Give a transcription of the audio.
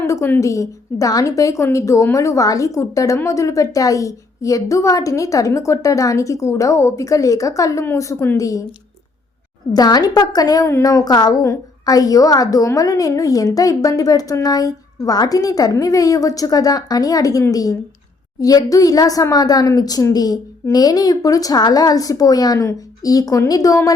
పండుకుంది. దానిపై కొన్ని దోమలు వాలి కుట్టడం మొదలుపెట్టాయి. ఎద్దు వాటిని తరిమి కొట్టడానికి కూడా ఓపిక లేక కళ్ళు మూసుకుంది. దాని పక్కనే ఉన్న ఒక ఆవు, అయ్యో, ఆ దోమలు నిన్ను ఎంత ఇబ్బంది పెడుతున్నాయి, వాటిని తరిమి వేయవచ్చు కదా అని అడిగింది. ఎద్దు ఇలా సమాధానమిచ్చింది, నేను ఇప్పుడు చాలా అలసిపోయాను. ఈ కొన్ని దోమల.